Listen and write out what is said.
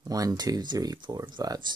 1, 2, 3, 4, 5,